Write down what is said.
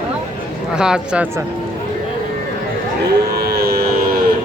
আচ্ছা আচ্ছা।